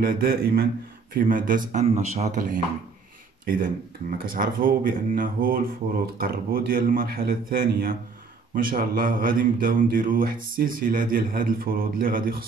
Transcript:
دائما في مادة النشاط العلمي. إذا كما كتعرفوا بأنه الفروض قربوا ديال المرحلة الثانية، وإن شاء الله غادي نبداو نديروا واحد السلسلة ديال هاد الفروض اللي غادي.